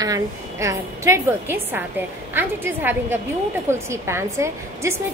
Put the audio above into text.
And thread work के साथ है। And it is having a beautiful C pants है जिसमें।